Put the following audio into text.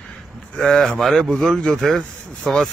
हमारे बुजुर्ग जो थे सवा।